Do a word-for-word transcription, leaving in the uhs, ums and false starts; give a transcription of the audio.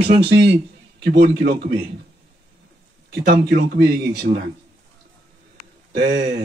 Constituency kibon kilong kme. Kitam kilong kme ingin sindang. Te.